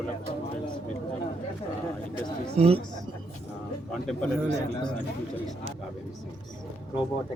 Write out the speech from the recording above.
Students with industry skills, contemporary skills and futuristic Kaveri Seeds. Robotic.